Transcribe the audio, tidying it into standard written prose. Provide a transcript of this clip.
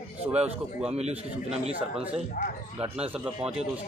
सुबह उसको कुआं मिली, उसकी सूचना मिली सरपंच से। घटनास्थल पर पहुंचे तो।